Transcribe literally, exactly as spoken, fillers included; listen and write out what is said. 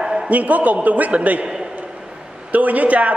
Nhưng cuối cùng tôi quyết định đi. Tôi với cha.